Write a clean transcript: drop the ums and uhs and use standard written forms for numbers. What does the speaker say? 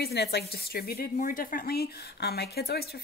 Reason it's like distributed more differently. My kids always prefer